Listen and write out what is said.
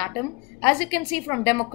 Atom. As you can see from